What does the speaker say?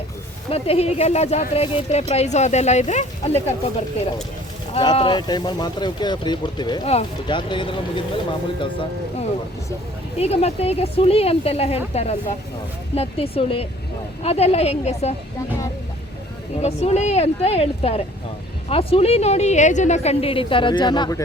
ಮತ್ತೆ ಹೀಗೆಲ್ಲ ಜಾತ್ರೆಗೆ ಇದ್ರೆ, ಪ್ರೈಸು ಅದೆಲ್ಲ ಇದ್ರೆ ಅಲ್ಲಿ ಕರ್ಕೊ ಬರ್ತೀರಾ? ಜಾತ್ರೆ ಟೈಮಲ್ಲಿ ಮಾತ್ರ ಇವಕ್ಕೆ ಫ್ರೀ ಬಿಡ್ತೀವಿ. ಜಾತ್ರೆ ಇದ್ರೆಲ್ಲ ಮುಗಿದ್ಮೇಲೆ ಮಾಮೂಲಿ ಕೆಲಸ. ಈಗ ಮತ್ತೆ ಈಗ ಸುಳಿ ಅಂತೆಲ್ಲ ಹೇಳ್ತಾರಲ್ವಾ, ನತ್ತಿ ಸುಳಿ, ಅದೆಲ್ಲ ಹೆಂಗೆ ಸರ್? ಈಗ ಸುಳಿ ಅಂತ ಹೇಳ್ತಾರೆ, ಆ ಸುಳಿ ನೋಡಿ ಏಜನ್ನ ಕಂಡು ಹಿಡಿತಾರ ಜನ. ನೋಡ್ಬಿಟ್ಟು.